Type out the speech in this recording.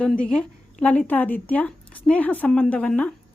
ದೊಂದಿಗೆ ಲಲಿತಾದಿತ್ಯ ಸ್ನೇಹ ಸಂಬಂಧವನ್ನು.